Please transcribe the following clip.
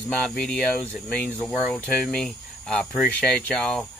My videos, it means the world to me. I appreciate y'all.